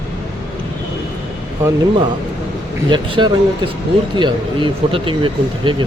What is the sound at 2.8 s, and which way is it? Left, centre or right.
Speech, centre.